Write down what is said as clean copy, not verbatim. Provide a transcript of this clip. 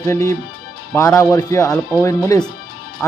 असलेली 12 वर्षीय अल्पवयीन मुलीस.